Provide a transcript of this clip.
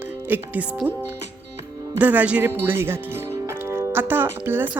1 teaspoon धनाजिरे पूडही घातली. आता आपल्याला.